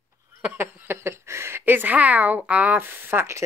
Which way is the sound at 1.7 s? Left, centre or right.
Right.